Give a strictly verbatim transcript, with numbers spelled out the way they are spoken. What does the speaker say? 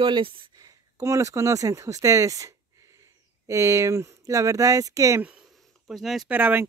¿Cómo los conocen ustedes? Eh, la verdad es que pues no esperaba.